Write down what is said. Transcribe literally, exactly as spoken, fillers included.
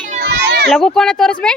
ಲಘು ಕೋಣ ತೋರಿಸ್ಬೇ.